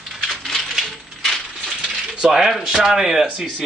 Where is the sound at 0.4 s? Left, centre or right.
Centre.